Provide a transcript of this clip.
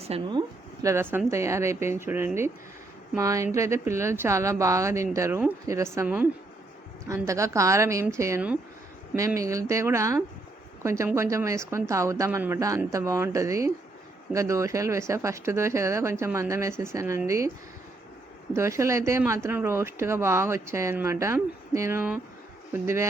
ఇట్లా రసం తయారైపోయింది చూడండి. మా ఇంట్లో అయితే పిల్లలు చాలా బాగా తింటారు ఈ రసము. అంతగా కారం ఏం చేయను, మేము మిగిలితే కూడా కొంచెం కొంచెం వేసుకొని తాగుతామన్నమాట, అంత బాగుంటుంది. ఇంకా దోశలు వేసా, ఫస్ట్ దోశ కదా కొంచెం మందం వేసేసానండి. దోశలు అయితే మాత్రం రోస్ట్గా బాగా వచ్చాయన్నమాట. నేను ఉద్దిబే.